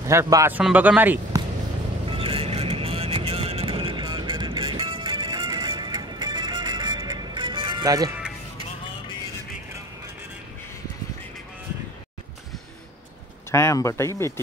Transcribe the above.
यार बात सुन बगर मारी। राजा। छाया में बटाई बेटी।